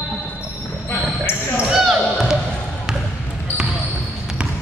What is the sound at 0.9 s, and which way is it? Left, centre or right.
Basketball bounce, left.